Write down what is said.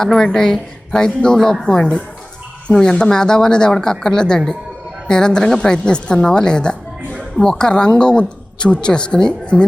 కారణం ఏంటి? ప్రయత్నం లోపం అండి. నువ్వు ఎంత మేధావి అనేది ఎవరికి అక్కర్లేదండి. నిరంతరంగా ప్రయత్నిస్తున్నావా లేదా? ఒక రంగం చూజ్ చేసుకుని.